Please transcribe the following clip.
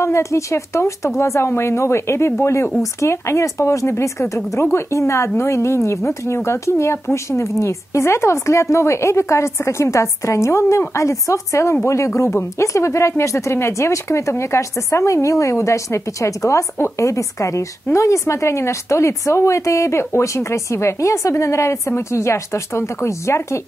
Главное отличие в том, что глаза у моей новой Эбби более узкие, они расположены близко друг к другу и на одной линии, внутренние уголки не опущены вниз. Из-за этого взгляд новой Эбби кажется каким-то отстраненным, а лицо в целом более грубым. Если выбирать между тремя девочками, то, мне кажется, самая милая и удачная печать глаз у Эбби Скариш. Но, несмотря ни на что, лицо у этой Эбби очень красивое. Мне особенно нравится макияж, то, что он такой яркий.